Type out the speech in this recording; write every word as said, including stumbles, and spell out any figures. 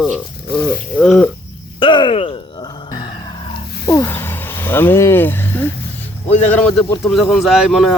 আমি ওই জায়গার মধ্যে প্রথম যখন যাই মনে।